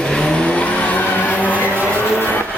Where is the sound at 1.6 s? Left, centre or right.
Right.